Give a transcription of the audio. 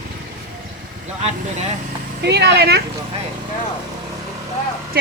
แล้วอั้นด้วยนะ พี่นิดเอาอะไรนะ บอกให้ 9